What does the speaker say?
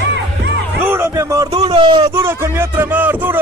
Duro, mi amor, duro, duro con mi otro amor, duro.